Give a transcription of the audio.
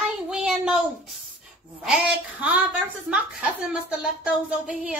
I ain't wearing no red Converses. My cousin must have left those over here.